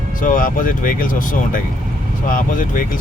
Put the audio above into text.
So opposite vehicles వస్తూ ఉంటాయి. So opposite vehicles.